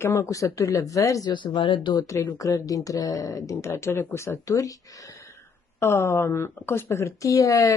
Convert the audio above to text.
Cheamă Cusăturile Verzi, o să vă arăt două, trei lucrări dintre acele cusături. Cos pe hârtie.